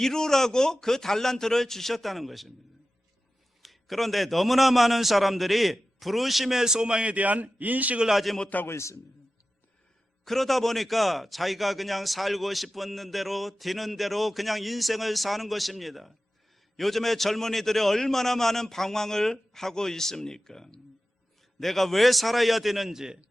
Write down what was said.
이루라고 그 달란트를 주셨다는 것입니다. 그런데 너무나 많은 사람들이 부르심의 소망에 대한 인식을 하지 못하고 있습니다. 그러다 보니까 자기가 그냥 살고 싶은 대로 되는 대로 그냥 인생을 사는 것입니다. 요즘에 젊은이들이 얼마나 많은 방황을 하고 있습니까? 내가 왜 살아야 되는지.